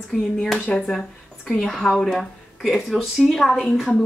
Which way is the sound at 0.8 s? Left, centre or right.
Centre.